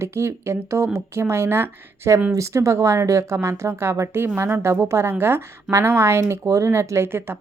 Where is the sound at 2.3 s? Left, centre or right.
Right.